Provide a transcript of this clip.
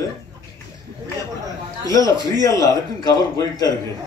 இல்லை இல்லை, ஃப்ரீயாக இல்லை, அதுக்கும் கவர் போயிட்டு தான் இருக்குது.